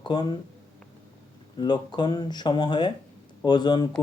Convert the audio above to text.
লক্ষণসমূহে ওজন।